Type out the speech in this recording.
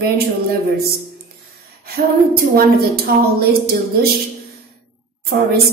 Adventure lovers. Home to one of the tallest deluge forests.